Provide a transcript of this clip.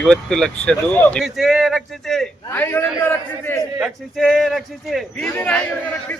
50 ಲಕ್ಷದು. ರಕ್ಷಿಸಿ, ರಕ್ಷಿಸಿ, ರಕ್ಷಿಸಿ, ರಕ್ಷಿಸಿ, ರಕ್ಷಿಸಿ.